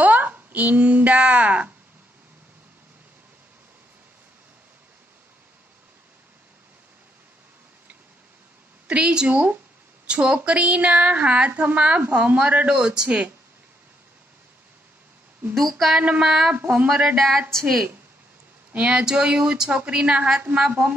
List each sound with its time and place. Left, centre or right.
0.0 s speech: right
8.8 s speech: centre
15.5 s a sound: centre
16.0 s speech: centre
16.5 s speech: right
17.0 s a sound: centre
18.7 s speech: centre